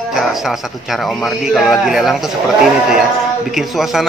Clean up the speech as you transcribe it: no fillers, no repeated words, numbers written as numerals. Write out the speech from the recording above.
Salah satu cara Om Ardi kalau lagi lelang tuh seperti ini tuh ya, bikin suasana.